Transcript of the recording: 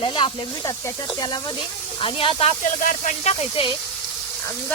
आपल्या मिठात त्याच्यात तेलामध्ये. आणि आता आपल्याला गार पाणी टाकायचंय. आणि.